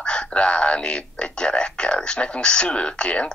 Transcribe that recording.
ráállni egy gyerekkel. És nekünk szülőként